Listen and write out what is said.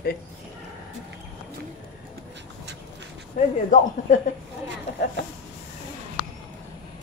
Hey, dog.